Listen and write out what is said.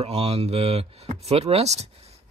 On the footrest.